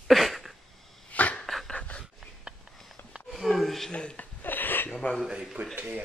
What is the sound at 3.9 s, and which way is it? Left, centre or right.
Speech, left.